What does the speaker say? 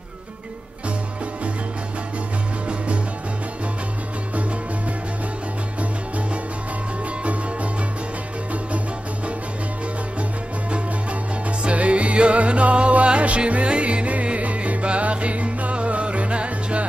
سينا واشمعيني باغي النور نجا.